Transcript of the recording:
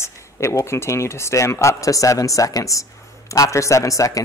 It will continue to stim up to 7 seconds. After 7 seconds,